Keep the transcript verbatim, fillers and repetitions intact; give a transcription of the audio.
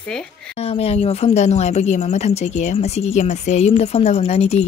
ꯃꯌꯥꯝꯒꯤ ꯃꯐꯝꯗ ꯅꯨꯡꯉꯥꯏꯕ ꯒꯦꯝ ꯑꯃ ꯊꯝꯖꯒꯦ। ꯃꯁꯤꯒꯤ ꯒꯦꯝ ꯑꯁꯦ ꯌꯨꯝꯗ ꯐꯝꯅ ꯐꯝꯅ ꯅꯤꯇꯤꯒꯤ।